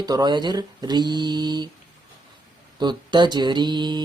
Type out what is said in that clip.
তো রয়াজের রি, তো তাজরি।